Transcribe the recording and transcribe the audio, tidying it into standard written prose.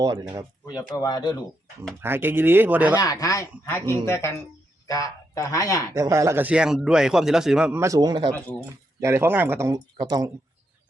นี่นะครับ กูอย่าไปว่าเด้อลูก หาเก่งอีหลีบ่ได้ว่า หายากหากินแต่กันกะหายาก แต่ว่าเราก็เสี่ยงด้วยความที่เราซื้อมาสูงนะครับ มาสูง อยากได้ของงามก็ต้อง